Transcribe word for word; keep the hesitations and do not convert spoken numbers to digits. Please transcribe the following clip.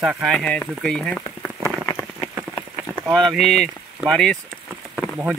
शाखाएं हैं झुक गई हैं और अभी बारिश बहुत।